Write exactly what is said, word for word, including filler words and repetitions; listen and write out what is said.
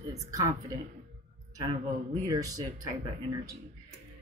It's confident, kind of a leadership type of energy.